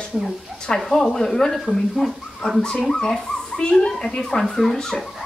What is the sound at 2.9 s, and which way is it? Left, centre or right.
Speech, centre.